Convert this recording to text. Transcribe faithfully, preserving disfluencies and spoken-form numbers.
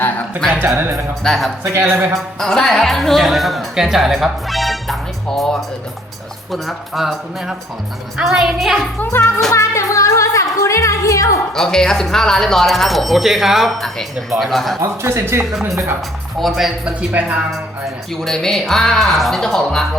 ได้ครับ สแกนจ่ายได้เลยนะครับ ได้ครับ สแกนเลยไหมครับ เอาได้ครับ สแกนเลยครับสแกนจ่ายเลยครับ ตังค์ไม่พอเออเดี๋ยวเดี๋ยวสักครู่นะครับเอ่อคุณแม่ครับขอตังค์หน่อย อะไรเนี่ยมึงพากูมาแต่มึงเอาโทรศัพท์กูได้นะคิว โอเคครับสิบห้าล้านเรียบร้อยแล้วครับผม โอเคครับ โอเค เรียบร้อย เรียบร้อยครับ อ๋อช่วยเซ็นชื่อแป๊บนึงด้วยครับ โอนไปบัญชีไปทางอะไรเนี่ยคิวไดเม่อ่านี่เจ้าของโรงงาน